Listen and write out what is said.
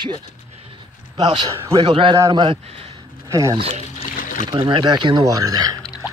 Shit. About wiggled right out of my hands. I put him right back in the water there.